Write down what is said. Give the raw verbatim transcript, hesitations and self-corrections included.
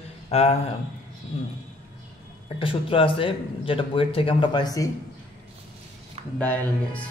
একটা সূত্র আছে যেটা বইয়ের থেকে আমরা পাইছি, ডায়াল গেজ।